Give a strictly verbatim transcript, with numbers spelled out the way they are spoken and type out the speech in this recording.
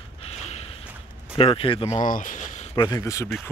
Barricade them off. But I think this would be cool.